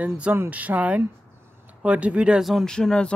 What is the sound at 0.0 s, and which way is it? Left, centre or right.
Speech, right.